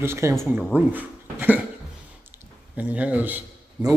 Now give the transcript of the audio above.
Just came from the roof. And he has no